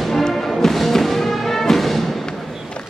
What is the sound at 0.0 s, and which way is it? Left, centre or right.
Music, centre.